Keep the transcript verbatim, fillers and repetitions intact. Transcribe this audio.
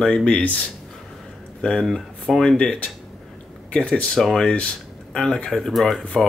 Name is, then find it, get its size, allocate the right file.